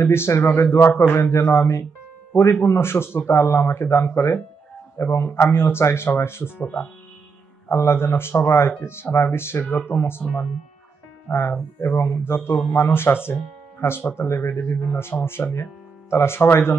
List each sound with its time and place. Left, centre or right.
0.0 s a man's voice: left
6.6 s speech: left
7.7 s a man's voice: left
11.2 s a man's voice: left